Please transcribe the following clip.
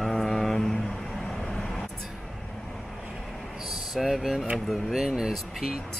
7 of the VIN is PT.